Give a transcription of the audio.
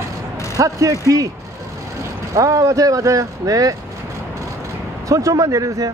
타티의 귀. 아, 맞아요, 맞아요. 네. 손 좀만 내려주세요.